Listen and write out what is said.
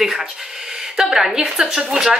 Dobra, nie chcę przedłużać.